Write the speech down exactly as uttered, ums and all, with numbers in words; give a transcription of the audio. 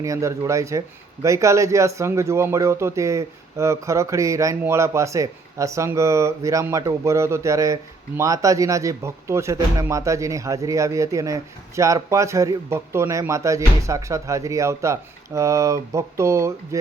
અંદર જોડાય છે. ગઈકાલે જે આ સંઘ જોવા મળ્યો હતો તે અ, ખરખડી રાયનમુવાડા પાસે આ સંઘ વિરામ માટે ઊભો રહ્યો હતો, ત્યારે માતાજીના જે ભક્તો છે તેમને માતાજીની હાજરી આવી હતી અને ચાર પાંચ હરિ ભક્તોને માતાજીની સાક્ષાત હાજરી આવતા અ, ભક્તો જે.